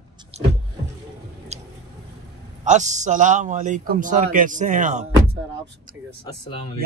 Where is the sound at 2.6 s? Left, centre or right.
Right.